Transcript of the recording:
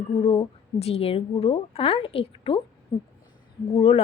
গুঁড়ো, জিরের গুঁড়ো আর একটু গুঁড়ো।